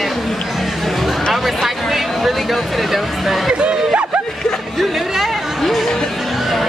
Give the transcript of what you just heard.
Our recycling really go to the dumpster. You knew that?